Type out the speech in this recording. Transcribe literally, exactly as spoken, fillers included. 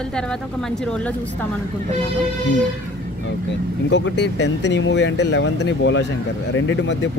తర్వాత ఒక మంచి రోల్లో చూస్తాం అనుకుంటున్నాను. ఓకే, ఇంకొకటి టెన్త్ నీ మూవీ అంటే లెవెన్త్ని భోళా శంకర్, రెండింటి మధ్య.